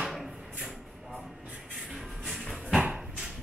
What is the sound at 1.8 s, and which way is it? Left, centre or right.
Music, centre.